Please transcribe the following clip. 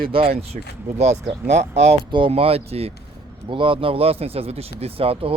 Седанчик, будь ласка, на автоматі. Була одна власниця з 2010.